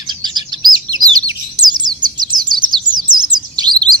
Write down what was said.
(no speech)